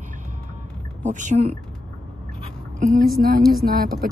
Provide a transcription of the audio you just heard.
В общем, не знаю, не знаю, попадет.